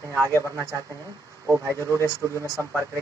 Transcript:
हैं, आगे बढ़ना चाहते हैं, वो भाई जरूर स्टूडियो में संपर्क करें।